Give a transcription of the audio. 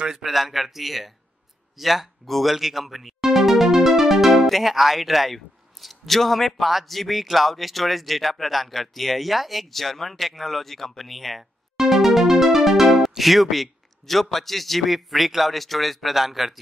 प्रदान करती है। यह गूगल की कंपनी है। आई ड्राइव, जो हमें 5 GB cloud storage data प्रदान करती है। यह एक German technology company है। ह्यूबिक, जो 25 GB free cloud storage प्रदान करती।